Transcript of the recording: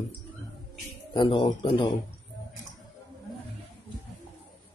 จานทอง จานทอง